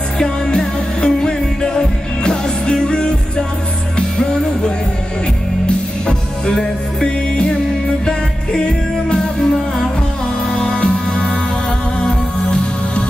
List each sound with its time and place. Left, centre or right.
0.2 s music: centre
7.0 s music: left